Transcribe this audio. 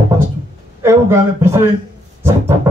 Ẹ wú gan le bise. C'est.